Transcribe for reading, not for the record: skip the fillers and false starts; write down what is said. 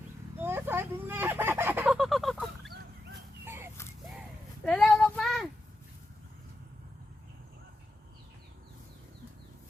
เออซอยดึงแน่ เร็วๆลงมา